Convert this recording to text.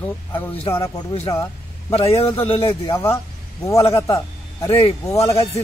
అగో చూసినావా నా కొడుకు చూసినావా? మరి అయ్యేతో లొల్లేదు అవ్వ బువ్వాల కత్త. అరే బువ్వాల కత్తి.